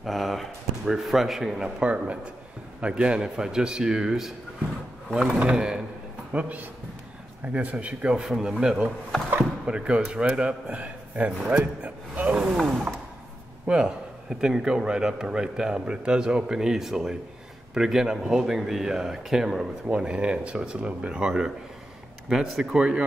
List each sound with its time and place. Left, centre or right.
0.0 s a sound: centre
1.8 s speech: centre
5.4 s a man's voice: centre
12.5 s a sound: centre
13.7 s speech: centre
19.9 s speech: centre